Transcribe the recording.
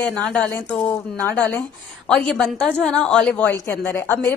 ना डालें तो ना डालें। और ये बनता जो है ना ऑलिव ऑयल के अंदर है। अब मेरे